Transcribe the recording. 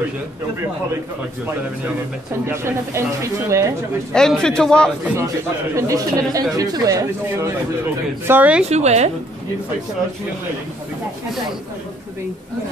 There'll be a colleague that will explain it to you. Condition of entry to where? Entry to what? Condition of entry to where? Sorry? To where?